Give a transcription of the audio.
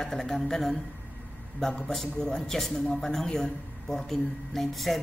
Talagang ganon. Bago pa siguro ang chess ng mga panahong yon, 1497.